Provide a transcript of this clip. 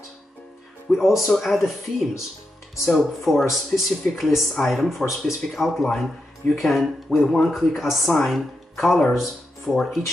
We also added themes. So for a specific list item, for a specific outline, you can, with one click, assign colors for each.